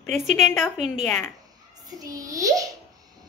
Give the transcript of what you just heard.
President of India. Shri.